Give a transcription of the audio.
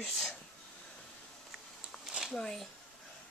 My.